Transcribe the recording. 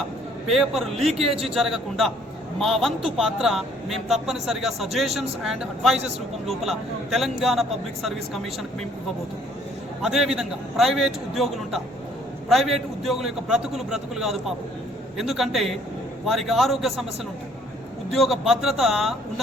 Paper leakage జరగకుండా మా వంతు పాత్ర మేము తప్పనిసరిగా suggestions and advises రూపం లోపల తెలంగాణ పబ్లిక్ సర్వీస్ కమిషన్కి మేము ఇవ్వబోతున్నాం. అదేవిధంగా ప్రైవేట్ ఉద్యోగులు ఉంటారు. ప్రైవేట్ ఉద్యోగుల యొక్క బ్రతుకులు బ్రతుకులు కాదు పాపం. ఎందుకంటే వారికి ఆరోగ్య సమస్యలు ఉంటాయి, ఉద్యోగ భద్రత ఉన్న.